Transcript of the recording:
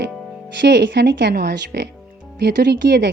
সে এখানে কেন আসবে? ভেতরে গিয়ে।